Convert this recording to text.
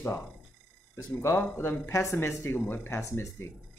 됐습니까? 그 다음 pessimistic은 뭐예요? Pessimistic.